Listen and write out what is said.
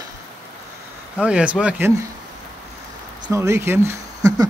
Oh yeah, it's working. It's not leaking.